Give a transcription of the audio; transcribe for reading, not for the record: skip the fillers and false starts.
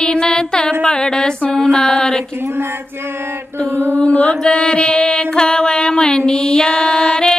थप्पड़ सुनार की तू मोगरे खवे मनिया रे।